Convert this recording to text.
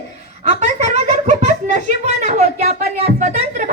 आपण सर्वजण खूपच नशीबवान आहोत की आपण या स्वतंत्र.